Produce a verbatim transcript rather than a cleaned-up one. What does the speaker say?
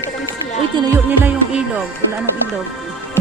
Uy, tinuyo nila yung ilog. Wala nang ilog.